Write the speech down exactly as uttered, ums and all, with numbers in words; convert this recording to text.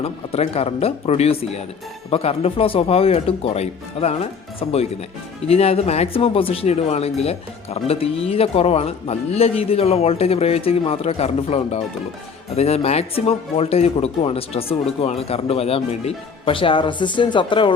അത്രയും current produce ചെയ്യാൻ. അപ്പോൾ കറണ്ട് ഫ്ലോ സ്വാഭാവികമായിട്ടും കുറയും. അതാണ് സംഭവിക്കുന്നത്. ഇനി ഞാനത് മാക്സിമം പൊസിഷൻ ഇടുവാണെങ്കിൽ കറണ്ട് തീരെ കുറവാണ്. നല്ല രീതിയിലുള്ള വോൾട്ടേജ് പ്രയോഗിച്ചെങ്കിൽ മാത്രമേ കറണ്ട് ഫ്ലോ ഉണ്ടാകത്തുള്ളൂ. അത് ഞാൻ മാക്സിമം വോൾട്ടേജ് കൊടുക്കുവാണ്, സ്ട്രെസ് കൊടുക്കുവാണ് കറണ്ട് വരാൻ വേണ്ടി. പക്ഷേ ആ റെസിസ്റ്റൻസ് അത്രേ.